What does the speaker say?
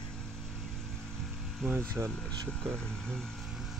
ماشاءاللہ، شکر الحمدللہ۔